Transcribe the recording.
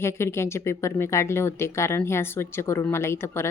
ह्या खिडक्यांचे पेपर मी काढले होते, कारण ह्या स्वच्छ करून मला इथं परत.